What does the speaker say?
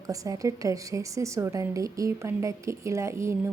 ఒకసారి ట్రై చేసి చూడండి. ఈ పండక్కి ఇలా ఈ.